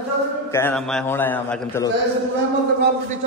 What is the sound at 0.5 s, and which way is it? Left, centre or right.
A man's voice, centre.